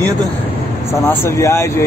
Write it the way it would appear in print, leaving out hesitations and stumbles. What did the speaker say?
Essa nossa viagem.